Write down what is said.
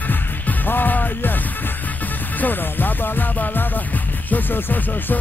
Ah, yes. So now, laba, laba, laba. So, so, so, so, so.